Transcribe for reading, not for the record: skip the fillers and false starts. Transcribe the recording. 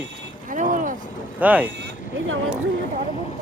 আরো বড় আছে। তাই? এই যে আমার জন্য তো আরো বড়।